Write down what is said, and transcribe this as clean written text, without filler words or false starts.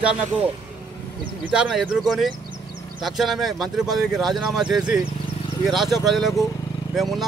విచారణ ఎదుర్కొని తక్షణమే మంత్రి పదవికి రాజీనామా చేసి ఈ రాష్ట్ర ప్రజలకు మేమున్న.